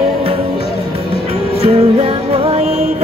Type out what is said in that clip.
就让我一个。